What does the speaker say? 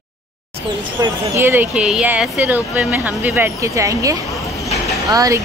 ये देखिए, ये ऐसे रोपवे में हम भी बैठ के जाएंगे और।